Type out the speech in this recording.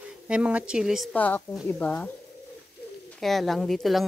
May mga chilies pa akong iba. Kaya lang, dito lang.